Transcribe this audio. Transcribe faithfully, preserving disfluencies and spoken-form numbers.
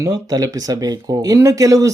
ತಲುಪಿಸಬೇಕು. ಇನ್ನು ಕೆಲವು.